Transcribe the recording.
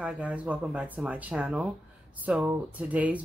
Hi guys, welcome back to my channel. So today's